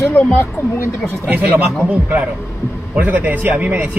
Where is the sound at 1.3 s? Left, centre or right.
Right.